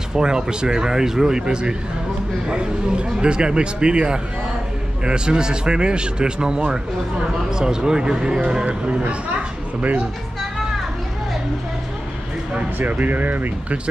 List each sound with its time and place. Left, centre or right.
0.1 s speech: centre
9.8 s speech: right
12.7 s speech: right